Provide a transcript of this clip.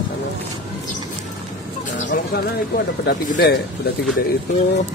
Nah, kalau ke sana itu ada Pedati Gede. Pedati Gede itu